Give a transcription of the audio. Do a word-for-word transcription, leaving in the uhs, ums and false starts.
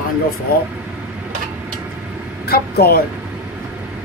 慢個火，冚蓋。